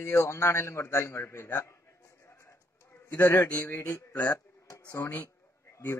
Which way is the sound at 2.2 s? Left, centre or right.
Left.